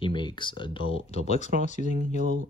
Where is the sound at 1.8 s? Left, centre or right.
Right.